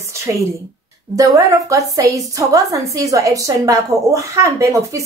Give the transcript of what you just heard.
Trading. The word of God says, "Thokoza nsizwa ebusheni bakho, uhambe ngokufisa."